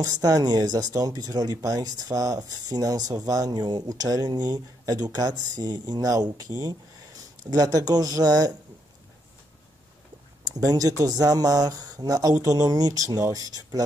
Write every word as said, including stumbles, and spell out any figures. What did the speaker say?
W stanie zastąpić roli państwa w finansowaniu uczelni, edukacji i nauki, dlatego że będzie to zamach na autonomiczność.